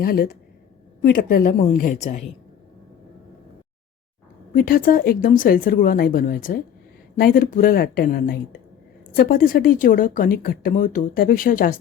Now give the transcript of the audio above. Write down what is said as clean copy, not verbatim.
घालत पीठ आपल्याला मळून घ्यायचं आहे. पिठाचा एकदम सैलसर गोळा नाही बनवायचा आहे, नाहीतर पुऱ्या लाटता येणार नाहीत. चपातीसाठी जेवढं कणिक घट्ट मळतो त्यापेक्षा जास्त.